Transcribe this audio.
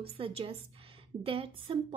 Suggests that some